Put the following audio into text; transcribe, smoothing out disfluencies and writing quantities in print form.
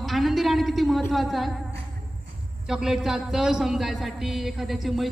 आनंदी राहणं किती महत्वाचं आहे. चॉकलेटचा चव समजायसाठी, एखाद्याची.